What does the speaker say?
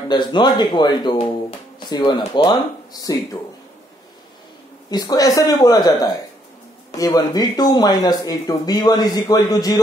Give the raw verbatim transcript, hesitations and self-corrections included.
Does not equal to C one upon C two. इसको ऐसे भी बोला जाता है, A one B two minus A two B one is equal to zero.